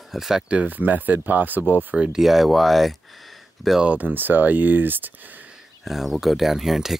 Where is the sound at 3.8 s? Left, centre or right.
Right.